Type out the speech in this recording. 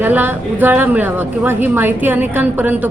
याला उजाळा मिळावा किंवा ही माहिती अनेकांपर्यंत.